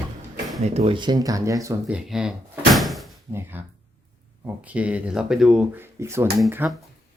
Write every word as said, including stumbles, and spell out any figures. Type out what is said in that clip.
ในตัวเช่นการแยกส่วนเปียกแห้ง นี่ครับ โอเค เดี๋ยวเราไปดูอีกส่วนหนึ่งครับ